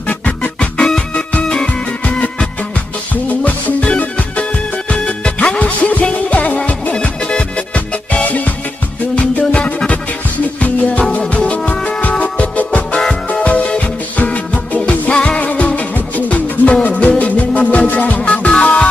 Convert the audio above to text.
당신 모습, 당신 생각에 지금도 난 가슴 뛰어요. 당신밖에 사랑할 줄 모르는 여자.